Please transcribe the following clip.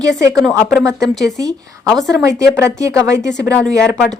శాఖను అప్రమత్తం చేసి అవసరమైతే ప్రత్యేక వైద్య శిబిరాలు ఏర్పాటు.